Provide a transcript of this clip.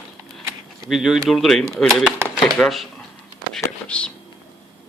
Videoyu durdurayım. Öyle bir tekrar şey yaparız.